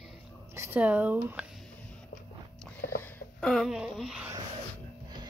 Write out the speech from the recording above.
So,